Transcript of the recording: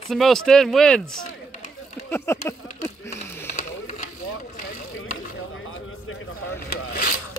The most in wins.